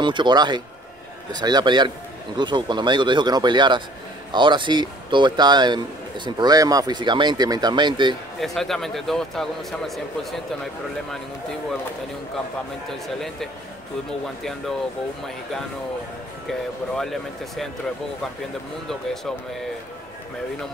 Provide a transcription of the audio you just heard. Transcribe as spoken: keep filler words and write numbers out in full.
Mucho coraje de salir a pelear, incluso cuando el médico te dijo que no pelearas. Ahora sí, todo está en, sin problema, físicamente, mentalmente. Exactamente, todo está, como se llama, al cien por ciento, no hay problema de ningún tipo. Hemos tenido un campamento excelente, estuvimos guanteando con un mexicano que probablemente sea dentro de poco campeón del mundo, que eso me, me vino